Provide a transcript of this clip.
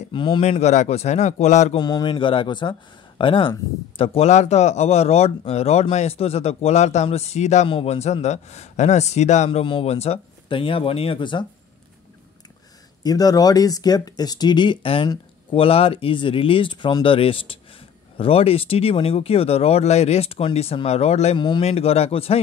Movement गराएको छ, हैन, कोलारको movement गराएको छ, हैन। त कोलार त अब रडमा यस्तो छ त कोलार त हाम्रो सिधा मुभ हुन्छ नि त, हैन, सिधा हाम्रो मुभ हुन्छ। त यहाँ भनिएको छ, if the rod is kept steady and collar is released from the rest। Rod steady भनेको के हो त? रडलाई रेस्ट कन्डिसनमा, रडलाई मुभमेन्ट गराएको छैन।